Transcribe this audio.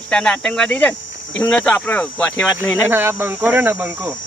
પાકિસ્તાનના આતંકવાદી છે ને, એમને તો આપણો ગોઠી વાત નહીં ને. અને આ બંકો રે ને બંકો.